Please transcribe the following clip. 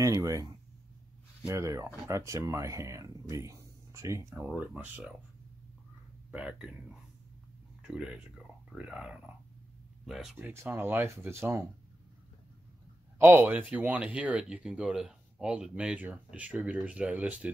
Anyway, there they are. That's in my hand, me. See, I wrote it myself back in 2 days ago, 3, I don't know, last week. Takes on a life of its own. Oh, and if you want to hear it, you can go to all the major distributors that I listed.